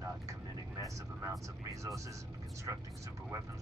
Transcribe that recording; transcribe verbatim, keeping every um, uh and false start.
Not committing massive amounts of resources and constructing superweapons.